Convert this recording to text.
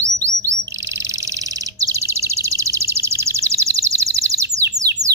(no speech)